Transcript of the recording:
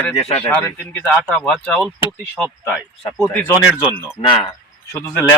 3.5 KG আটা বা চাউল প্রতি সপ্তাহে, প্রতি জনের জন্য? না, শুধু যে।